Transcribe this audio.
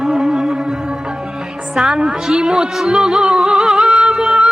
Sanki mutluluğumu.